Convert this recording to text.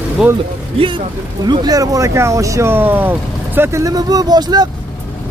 Bo'ldi. Lyuklar bor ekan, oshob. Sotildimi bu boshliq?